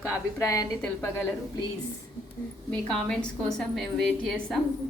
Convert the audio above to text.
అభిప్రాయాన్ని తెలుపగలరు please. Me comments కోసం మేము వెయిట్ చేస్తాం.